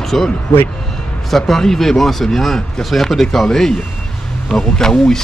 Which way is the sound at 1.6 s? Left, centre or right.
Centre.